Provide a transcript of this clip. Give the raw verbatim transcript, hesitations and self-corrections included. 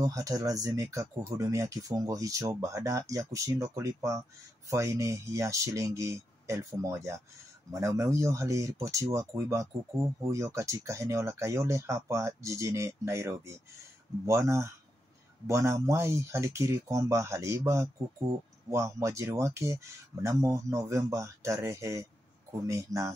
Atalazimika kuhudumia kifungo hicho baada ya kushindwa kulipa faini ya shilingi elfu moja. Mwanaume huyo aliripotiwa kuiba kuku huyo katika eneo la Kayole hapa jijini Nairobi. Bwana Bwana Mwai alikiri kwamba aliiba kuku wa mwajiri wake mnamo Novemba tarehe kumi na.